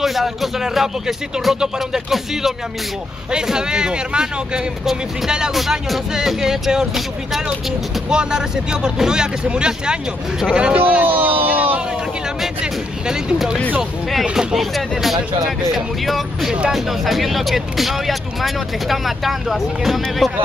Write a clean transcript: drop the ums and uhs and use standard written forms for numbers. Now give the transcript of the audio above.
Y la descoso en el rap porque existe un roto para un descosido, mi amigo. Esa vez, mi hermano, que con mi freestyle hago daño, no sé qué es peor, si tu freestyle o tu vos andás resentido por tu novia que se murió hace años. Es que la tengo tranquilamente, talento improvisó. Hey, dice de la persona que se murió, que tanto, sabiendo que tu novia, tu mano te está matando, así que no me vengas.